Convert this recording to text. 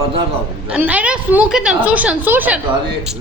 না, এটা মুখে দেন, চোষেন চোষেন।